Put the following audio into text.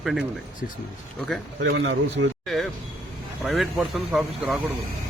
Pending ఉన్నాయి. 6 months. Okay. Sir, ఏమన్నా rules? Private persons ఆఫీస్కి రాకూడదు.